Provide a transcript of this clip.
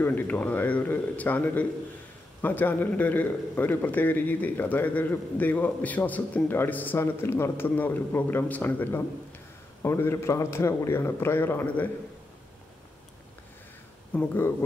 വേണ്ടിയിട്ടുമാണ്. അതായത് ഒരു ചാനൽ, ആ ചാനലിന്റെ ഒരു പ്രത്യേക രീതിയിൽ, അതായത് ഒരു ദൈവവിശ്വാസത്തിന്റെ അടിസ്ഥാനത്തിൽ നടത്തുന്ന ഒരു പ്രോഗ്രാംസാണിതെല്ലാം. അതുകൊണ്ട് ഇതൊരു പ്രാർത്ഥന കൂടിയാണ്, പ്രയറാണിത്. നമുക്ക്.